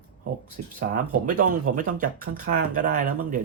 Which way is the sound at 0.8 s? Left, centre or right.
Right.